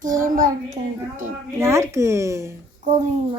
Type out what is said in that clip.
யாருக்கு? கோமி.